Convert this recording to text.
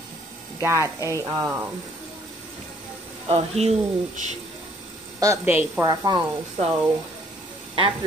Got a huge update for our phone. So after